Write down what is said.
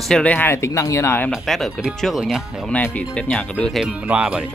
CRD2 này tính năng như thế nào em đã test ở clip trước rồi nhá. Thì hôm nay thì test nhạc đưa thêm loa vào để cho.